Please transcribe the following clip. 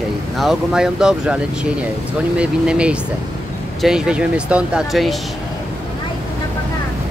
Na ogół mają dobrze, ale dzisiaj nie. Dzwonimy w inne miejsce. Część weźmiemy stąd, a część.